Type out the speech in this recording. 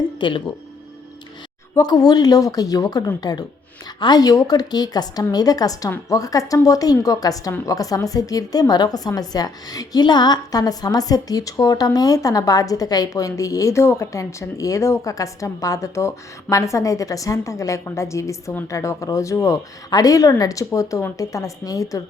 తెలుగు. ఒక ఊరిలో ఒక యువకుడు ఉంటాడు. ఆ యువకుడికి కష్టం మీద కష్టం, ఒక కష్టం పోతే ఇంకో కష్టం, ఒక సమస్య తీరితే మరొక సమస్య. ఇలా తన సమస్య తీర్చుకోవటమే తన బాధ్యతగా అయిపోయింది. ఏదో ఒక టెన్షన్, ఏదో ఒక కష్టం, బాధతో మనసు అనేది ప్రశాంతంగా లేకుండా జీవిస్తూ ఉంటాడు. ఒకరోజు అడవిలో నడిచిపోతూ ఉంటే తన స్నేహితుడు.